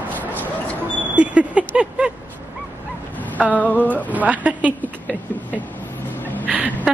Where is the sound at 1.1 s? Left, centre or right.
Centre.